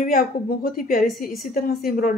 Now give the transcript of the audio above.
भी आपको बहुत ही प्यारी सी इसी तरह से एम्ब्रॉयडरी।